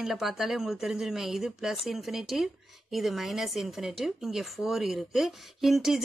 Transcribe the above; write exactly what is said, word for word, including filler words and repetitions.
பார்த்தாலே உங்களுக்கு தெரிஞ்சிருமே, இது பிளஸ் இன்ஃபினிட்டிவ், இது மைனஸ் இன்ஃபினிட்டிவ், இங்கே ஃபோர் இருக்கு. இன்டிஜர்.